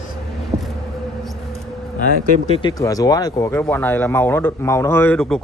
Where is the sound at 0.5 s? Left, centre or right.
Centre.